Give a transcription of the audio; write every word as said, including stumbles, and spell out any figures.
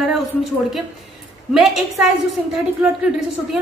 है उसमें छोड़ के मैं एक साइज जो सिंथेटिक क्लॉथ की ड्रेसेस होती है।